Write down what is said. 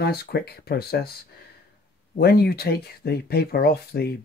Nice quick process. When you take the paper off the